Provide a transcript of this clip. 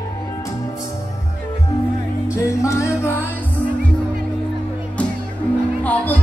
Take my advice.